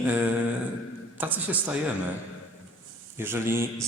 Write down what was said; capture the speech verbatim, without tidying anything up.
Tacy się stajemy, jeżeli